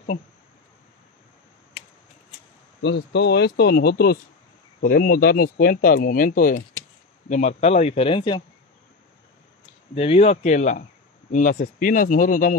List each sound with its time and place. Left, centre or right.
2.8 s speech: left
9.9 s speech: left